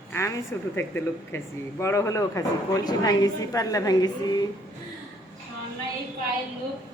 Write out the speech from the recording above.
আমি ছোট থাকতে লোক খাইছি, বড় হলেও খাইছি, কলসি ভাঙ্গিছি, পাল্লা ভাঙ্গিছি। এই পায়ের লোক।